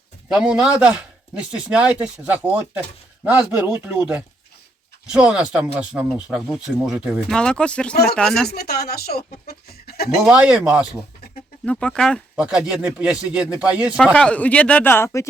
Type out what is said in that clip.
Кому надо, не стесняйтесь, заходьте. Нас беруть люди. Що у нас там в основному з продукції можете вибрати? Молоко, сир, сметана. Молоко, сир, сметана, що? Буває і масло. Ну, пока, Поки дід не, якщо дід не поїсть, пока у деда, да, аппетит.